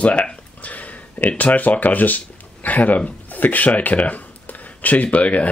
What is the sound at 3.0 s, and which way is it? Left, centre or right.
Speech, left.